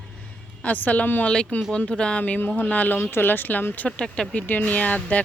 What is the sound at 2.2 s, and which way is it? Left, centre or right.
Speech, left.